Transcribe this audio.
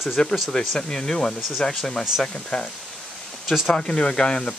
The zipper, so they sent me a new one. This is actually my second pack. Just talking to a guy on the